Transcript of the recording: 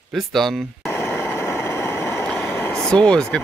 Bis dann. So, es gibt